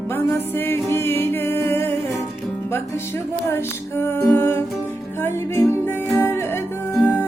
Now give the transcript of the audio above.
Bana sevgiyle bakışı başka, kalbimde yer eder.